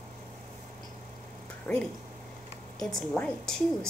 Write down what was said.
Pretty. It's light too.